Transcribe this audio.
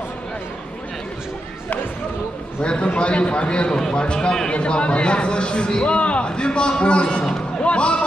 В этом бою победу по очкам одержал боец Защиты. Один балл красному. Два.